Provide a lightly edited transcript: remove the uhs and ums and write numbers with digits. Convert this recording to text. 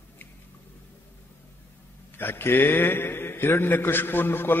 ಯಾಕೆ ಹಿರಣ್ಯಕಶಿಪುವನ್ನು ಕೊಲ್ಲ?